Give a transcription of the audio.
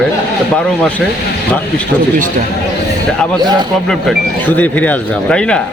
12 মাসে 24টা। 24টা। আমাদের আর প্রবলেমটা কি? সুদে ফিরে আসবে আবার। তাই না?